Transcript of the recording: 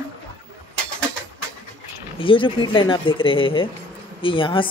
ये जो पीट लाइन आप देख रहे हैं ये यहाँ।